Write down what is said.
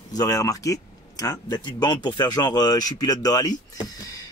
Vous aurez remarqué, hein, la petite bande pour faire genre je suis pilote de rallye.